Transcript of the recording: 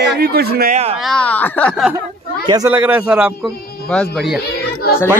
भी कुछ नया। कैसा लग रहा है सर आपको? बस बढ़िया।